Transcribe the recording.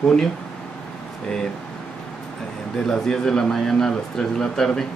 Junio, de las 10 de la mañana a las 3 de la tarde.